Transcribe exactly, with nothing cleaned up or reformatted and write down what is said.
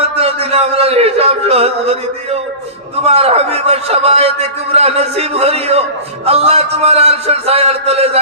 দিন আমরা হিসাব সহজ করে দিও, তোমার হাবিবের শাফায়াতে কুবরা নসিব করিও। আল্লাহ, তোমার আরশের ছায়ার তলে।